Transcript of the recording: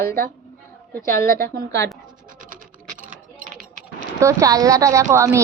চালদা, তো চালদাটা এখন কাট। তো চালদাটা দেখো আমি।